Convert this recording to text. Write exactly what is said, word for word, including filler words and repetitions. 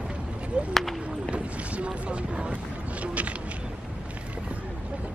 島さんと。